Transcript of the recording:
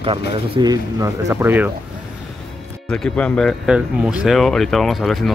Tocarla, eso sí, no, está prohibido. Aquí pueden ver el museo. Ahorita vamos a ver si nos